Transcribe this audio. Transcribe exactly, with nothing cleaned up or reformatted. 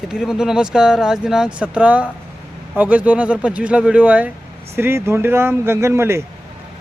शेतकरी बंधू नमस्कार. आज दिनांक सतरा ऑगस्ट दोन हजार पंचवीसला व्हिडिओ आहे. श्री धोंडीराम गंगनमले.